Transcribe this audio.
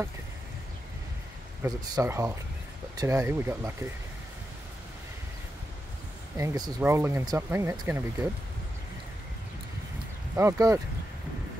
Because it's so hot. But today we got lucky. Angus is rolling in something, that's going to be good. Oh, good.